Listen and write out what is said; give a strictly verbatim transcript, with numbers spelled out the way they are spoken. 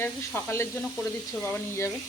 সকালের জন্য করে দিচ্ছে, বাবা নিয়ে যাবে।